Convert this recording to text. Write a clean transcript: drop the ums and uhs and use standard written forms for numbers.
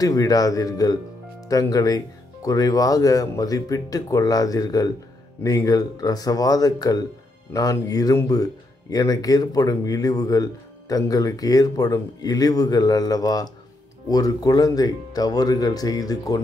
விடாதீர்கள். தங்களை குறைவாக மதிப்பிட்டு கொள்ளாதீர்கள். நீங்கள் ரசவாதக்கல், நான் இரும்பு. எனக்கு ஏற்படும் இழிவுகள் தங்களுக்கு ஏற்படும் இழிவுகள் அல்லவா? ஒரு குழந்தை தவறுகள் செய்து கொண்டு.